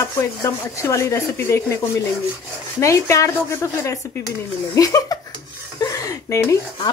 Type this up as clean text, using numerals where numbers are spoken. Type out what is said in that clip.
आपको एकदम अच्छी वाली रेसिपी देखने को मिलेंगी। नहीं प्यार दोगे तो फिर रेसिपी भी नहीं मिलेगी। नहीं नहीं, आप।